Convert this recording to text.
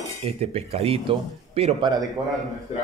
este pescadito, pero para decorar nuestra